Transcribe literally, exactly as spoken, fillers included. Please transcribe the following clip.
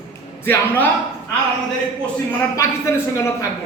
যে আমরা আর আমাদের এই পশ্চিম মানে পাকিস্তানের সঙ্গে আমরা থাকবো।